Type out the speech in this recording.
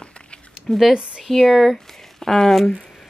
This here,